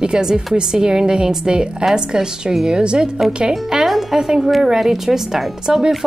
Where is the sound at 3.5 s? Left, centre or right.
Centre.